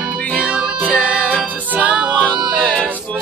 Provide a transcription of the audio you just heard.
Do you attend to someone less?